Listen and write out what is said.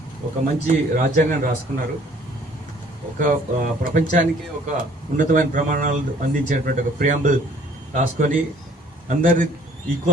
ఒక మంచి రాజ్యాంగాన్ని రాసుకున్నారు. ఒక ప్రపంచానికి ఒక ఉన్నతమైన ప్రమాణాలు అందించేటువంటి ఒక ప్రియాంబుల్ రాసుకొని అందరినీ ఈక్వల్.